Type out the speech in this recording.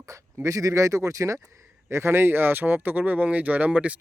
বেশি দীর্ঘায়িত করছি না, এখানেই সমাপ্ত করবো। এবং এই জয়রামবাটি।